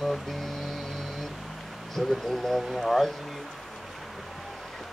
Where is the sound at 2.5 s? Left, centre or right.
Centre.